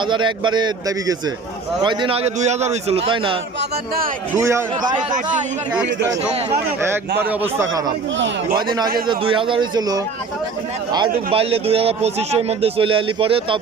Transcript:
বাজার একবারে দাবি গেছে। কয়দিন আগে 2000 হয়েছিল, তাই না? 2000 একবারে অবস্থা খারাপ। কয়দিন আগে যে 2000 হয়েছিল, আর একটু বাড়লে 2000 2500-র মধ্যে চলে আলি পরে তা।